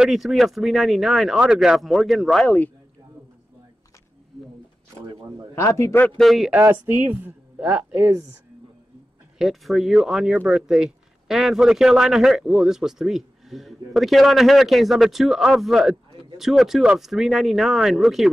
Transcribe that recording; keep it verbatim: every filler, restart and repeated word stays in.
thirty-three of three ninety-nine, autograph, Morgan Rielly. Happy birthday, uh, Steve. That is hit for you on your birthday. And for the Carolina Hurricanes, whoa, this was three. For the Carolina Hurricanes, number two of uh, two oh two of three ninety-nine, rookie.